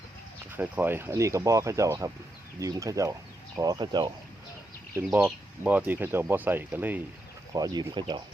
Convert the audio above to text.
ค่อยๆ อันนี้ก็บ่อเขาเจ้าครับ ยืมเขาเจ้า ขอเขาเจ้า เป็นบ่อที่เขาเจ้าบ่ใช้ก็เลยขอยืมเขาเจ้า